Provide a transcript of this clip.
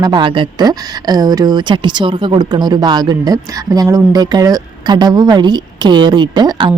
ഭാഗത്ത് ഒരു ചട്ടിച്ചോറൊക്കെ കൊടുക്കുന്ന ഒരു ഭാഗമുണ്ട്. അപ്പോൾ ഞങ്ങൾ ഉണ്ടേക്കടവ് വഴി കയറിയിട്ട്.